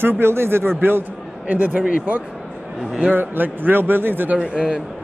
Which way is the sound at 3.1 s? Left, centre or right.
Right.